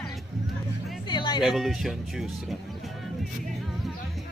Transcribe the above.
Revolution Juice라는 곳이에요.